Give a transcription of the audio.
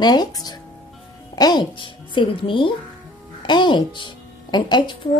Next, H. Say with me, H. And H for?